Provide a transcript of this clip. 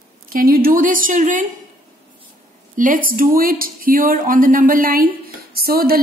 Can you do this, children? Let's do it here on the number line. So the